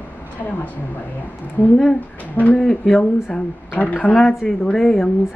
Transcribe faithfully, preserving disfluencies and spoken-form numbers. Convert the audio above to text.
촬영하시는 거예요? 오늘 오늘 영상, 아, 강아지 노래 영상.